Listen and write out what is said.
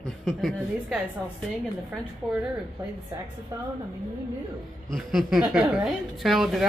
And then these guys all sing in the French Quarter and play the saxophone. I mean, who knew? Right? Talented.